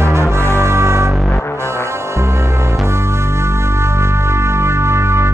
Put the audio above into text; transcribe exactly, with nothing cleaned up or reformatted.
(no speech)